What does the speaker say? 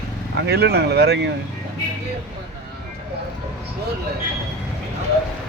அங்கே இல்லை, நாங்கள் வேற எங்கேயும்.